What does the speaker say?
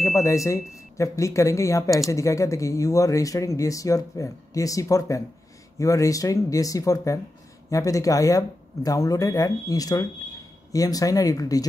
के बाद ऐसे ही जब क्लिक करेंगे यहाँ पे ऐसे दिखाएगा, देखिए you are registering DSC और PAN, DSC for PAN, you are registering DSC for PAN। यहाँ पे देखिए I have downloaded and installed emSigner utility।